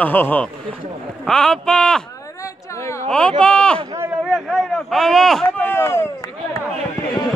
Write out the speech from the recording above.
¡Apa! ¡Apa! ¡Vamos!